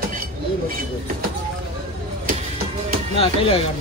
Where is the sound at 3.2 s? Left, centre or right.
Left.